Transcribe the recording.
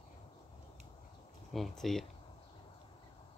ស៊ី។